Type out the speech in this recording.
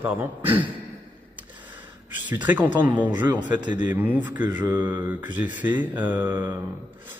Pardon. Je suis très content de mon jeu en fait et des moves que j'ai fait.